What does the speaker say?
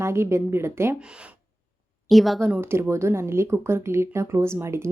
ಬೆಂದುಬಿಡುತ್ತೆ. ಇವಾಗ ನೋಡ್ತಿರ್ಬೋದು, ನಾನಿಲ್ಲಿ ಕುಕ್ಕರ್ ಲಿಡ್ನ ಕ್ಲೋಸ್ ಮಾಡಿದ್ದೀನಿ.